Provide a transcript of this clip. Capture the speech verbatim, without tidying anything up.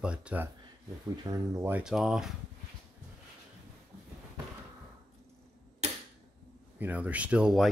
But uh, if we turn the lights off, you know, there's still light.